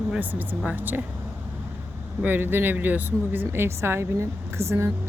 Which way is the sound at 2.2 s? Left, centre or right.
Right.